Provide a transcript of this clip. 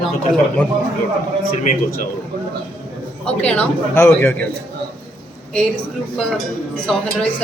സിനിമയെ കുറിച്ച്. ഓക്കെ ആണോ? ആ, okay. Aries group, Sohan Roy.